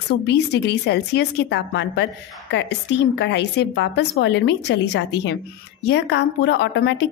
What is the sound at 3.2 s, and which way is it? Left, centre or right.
A woman's voice, left.